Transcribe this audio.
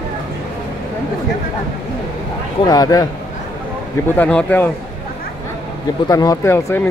Kok nggak ada jemputan hotel? Jemputan hotel, saya.